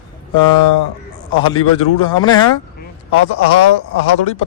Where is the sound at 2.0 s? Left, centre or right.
Centre.